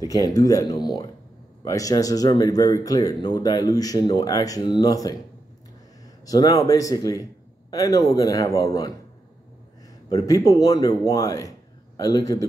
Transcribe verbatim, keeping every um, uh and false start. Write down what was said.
They can't do that no more. Vice Chancellor Zur made it very clear, no dilution, no action, nothing. So now basically, I know we're gonna have our run. But if people wonder why I look at the